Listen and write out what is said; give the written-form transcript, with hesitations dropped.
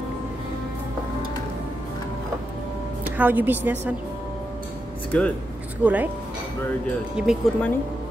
How you business, son? It's good. It's good, right? Very good. You make good money?